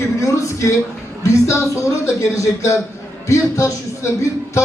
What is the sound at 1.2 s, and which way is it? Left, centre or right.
A man's voice, left.